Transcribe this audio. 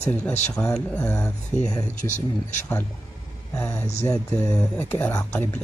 الأشغال فيه جزء من الأشغال زاد راه قريب.